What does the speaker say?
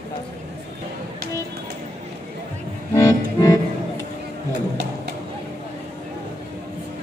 (no speech)